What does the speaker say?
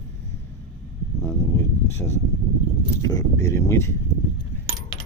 Надо будет сейчас перемыть.